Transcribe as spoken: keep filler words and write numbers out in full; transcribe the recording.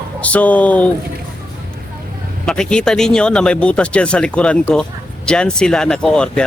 So, makikita ninyo na may butas dyan sa likuran ko. Dyan sila nag-order.